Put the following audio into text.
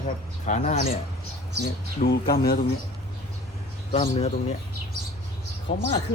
ครับขาหน้าเนี่ย ดูกล้ามเนื้อตรงนี้ กล้ามเนื้อตรงเนี้ย เขามากขึ้น